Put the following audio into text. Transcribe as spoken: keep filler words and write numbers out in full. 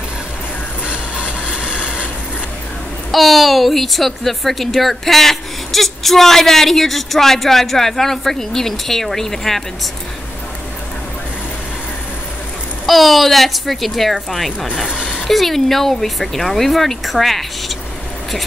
Oh, he took the freaking dirt path. Just drive out of here. Just drive, drive, drive. I don't freaking even care what even happens. Oh, that's freaking terrifying. Oh, no. He doesn't even know where we freaking are. We've already crashed.